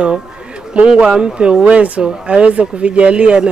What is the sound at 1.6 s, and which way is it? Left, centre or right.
Speech, right.